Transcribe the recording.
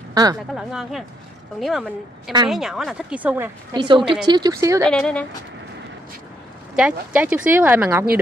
Là có loại ngon ha. Còn nếu mà mình em bé nhỏ là thích kisu nè. Kisu chút xíu chút xíu đó. Đây nè, đây nè. Trái chút xíu thôi mà ngọt như.